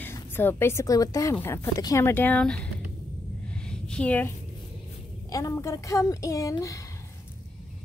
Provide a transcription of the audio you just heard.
So basically with that, I'm gonna put the camera down here, and I'm gonna come in.